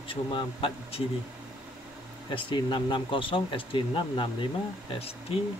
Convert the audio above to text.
Cuma 4 GB. ST660, ST665, ST.